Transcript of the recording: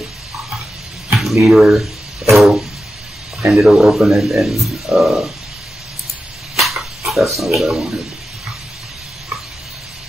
Leader O, and it'll open it in, that's not what I wanted.